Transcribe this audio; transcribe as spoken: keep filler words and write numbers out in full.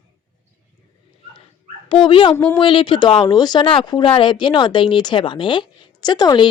ပိုပြီးတော့မွှေးမွှေးလေးဖြစ်သွားအောင်လို့ဆွမ်းနာခူးထားတဲ့ပျဉ်းတော်သိမ်းလေးထည့်ပါမယ်။ကြက်သွန်လေး။